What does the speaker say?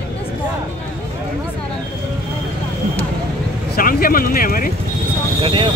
Songs ఏమన్నా ఉన్నాయా మరి?